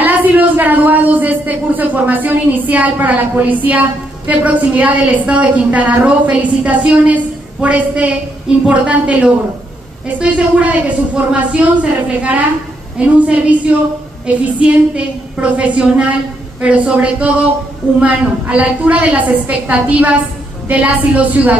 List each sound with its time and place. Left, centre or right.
0.0 s a woman's voice: right